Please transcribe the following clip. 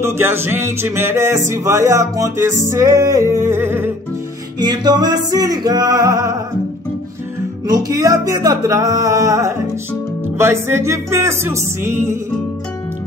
Tudo que a gente merece vai acontecer. Então é se ligar no que a vida traz. Vai ser difícil sim.